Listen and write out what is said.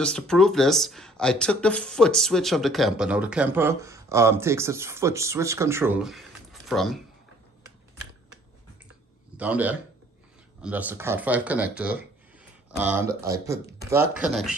Just to prove this, I took the foot switch of the Kemper. Now the Kemper takes its foot switch control from down there, and that's the Cat5 connector, and I put that connection.